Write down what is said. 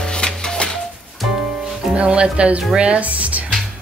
I'm gonna let those rest.